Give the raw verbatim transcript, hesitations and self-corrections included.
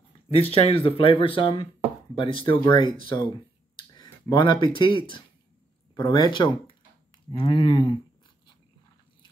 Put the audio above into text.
This changes the flavor some, but it's still great. So, bon appetit. Provecho. Mmm.